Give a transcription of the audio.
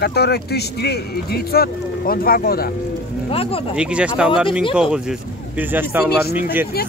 Который 1900, он 2 года. 2 года. 2 жаштагылар 1900, 1 жаштагылар 1700.